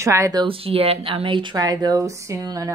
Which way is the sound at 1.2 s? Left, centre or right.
Right.